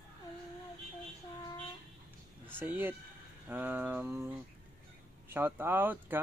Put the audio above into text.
Say it. Shout out.